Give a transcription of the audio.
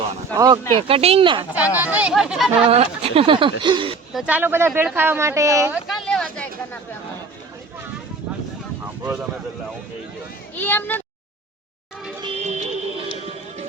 Okay, cutting ના. હા. તો ચાલો બધા ભેળ ખાવા માટે. સાંભળો તમે પહેલા, હું કહી છે. ઈ એમને.